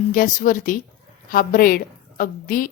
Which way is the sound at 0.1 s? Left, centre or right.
Left.